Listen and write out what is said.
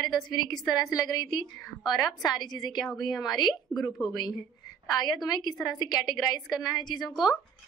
तस्वीरें किस तरह से लग रही थी और अब सारी चीज़ें क्या हो गई हैं, हमारी ग्रुप हो गई हैं। आ गया तुम्हें किस तरह से कैटेगराइज करना है चीज़ों को।